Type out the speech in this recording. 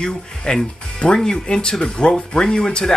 You and bring you into the growth, bring you into that.